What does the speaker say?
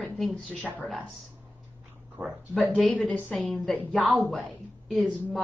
Things to shepherd us. Correct. But David is saying that Yahweh is